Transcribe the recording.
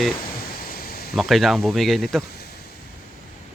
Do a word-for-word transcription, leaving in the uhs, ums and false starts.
Makina ang bumigay nito.